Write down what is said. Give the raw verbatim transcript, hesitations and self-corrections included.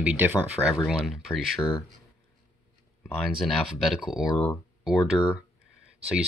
Be different for everyone, I'm pretty sure. Mine's in alphabetical order. Order. So you